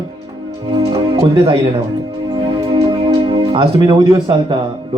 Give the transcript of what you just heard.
कोणत्याच आईला नाही वाटत. आज तुम्ही 9 दिवस चालता.